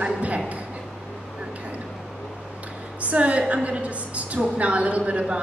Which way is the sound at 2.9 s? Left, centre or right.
Right.